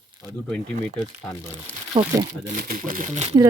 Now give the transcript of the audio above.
ಅದು 20 metres than ಬರುತ್ತೆ. ಅದರಲ್ಲಿ ಫುಲ್ ಕಲರ್.